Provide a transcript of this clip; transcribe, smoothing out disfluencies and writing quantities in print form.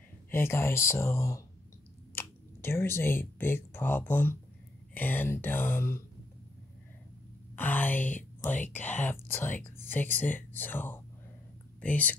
Hey guys, so there is a big problem, and I have to fix it. So basically.